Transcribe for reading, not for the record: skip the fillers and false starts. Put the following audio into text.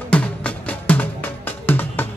(no speech)